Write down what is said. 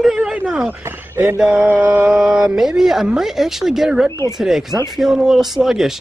Right now. And maybe I might actually get a Red Bull today because I'm feeling a little sluggish.